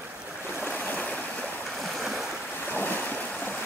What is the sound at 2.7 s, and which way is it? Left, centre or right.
Waves, left.